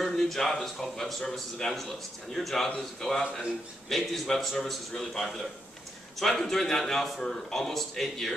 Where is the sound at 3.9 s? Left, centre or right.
Centre.